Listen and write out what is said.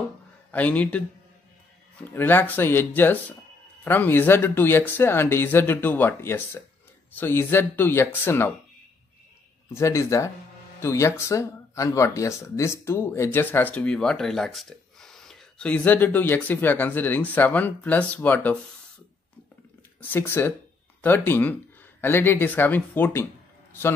I need to relax the edges from Z to X and Z to what? S. So Z to X now. Z is that to X and what? S. These two edges has to be what? Relaxed. So Z to X, if you are considering 7 plus what of 6, 13, already it is having 14. So